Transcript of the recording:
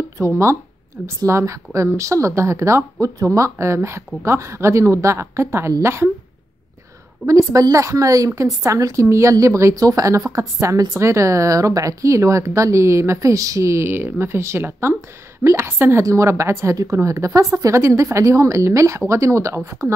والثومه، البصله مشلضه هكذا والثومه محكوكه. غادي نوضع قطع اللحم، وبالنسبة للحم يمكن تستعملوا الكمية اللي بغيتو، فأنا فقط استعملت غير ربع كيلو هكذا اللي ما فيهش العظم. من الأحسن هاد المربعات هادو يكونوا هكذا. فصافي غادي نضيف عليهم الملح وغادي نوضعهم فوق.